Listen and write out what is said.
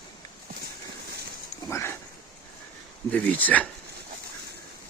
Дивіться.